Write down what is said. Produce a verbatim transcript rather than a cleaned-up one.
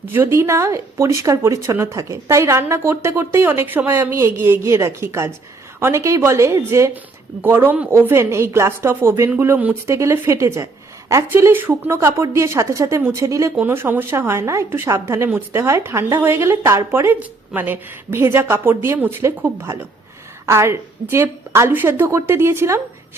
যদি না পরিষ্কার পরিচ্ছন্ন থাকে। তাই রান্না করতে করতেই অনেক সময় আমি এগিয়ে এগিয়ে রাখি কাজ। অনেকেই বলে যে গরম ওভেন, এই গ্লাস টপ ওভেনগুলো মুছতে গেলে ফেটে যায়। অ্যাকচুয়ালি শুকনো কাপড় দিয়ে সাথে সাথে মুছে নিলে কোনো সমস্যা হয় না, একটু সাবধানে মুছতে হয়। ঠান্ডা হয়ে গেলে তারপরে মানে ভেজা কাপড় দিয়ে মুছলে খুব ভালো। আর যে আলু সেদ্ধ করতে দিয়েছিলাম।